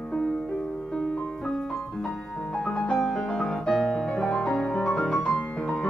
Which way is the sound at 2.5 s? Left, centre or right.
Left.